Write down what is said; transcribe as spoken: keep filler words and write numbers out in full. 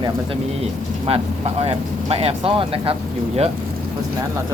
เนี่ยมันจะมีหมัดมาแอบมาแอบซ่อนนะครับอยู่เยอะ เพราะฉะนั้นเราจะ